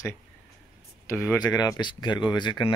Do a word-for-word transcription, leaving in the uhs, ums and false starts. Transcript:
से। तो व्यूअर्स, अगर आप इस घर को विज़िट करना।